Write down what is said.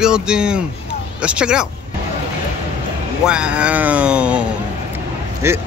Building. Let's check it out. Wow. It